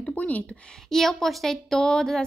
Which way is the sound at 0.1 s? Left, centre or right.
Left.